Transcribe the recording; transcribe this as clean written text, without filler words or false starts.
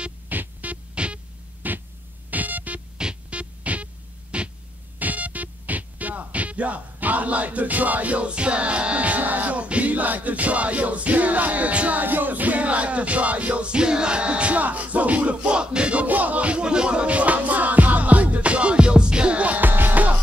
Yeah, I like to try your style. He like to try your style. He like to try your style. We like to try your style. We like to try. So who the fuck, nigga, what? You wanna try mine? I like to try your style.